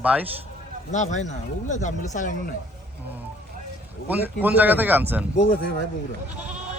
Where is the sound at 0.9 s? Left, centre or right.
Left.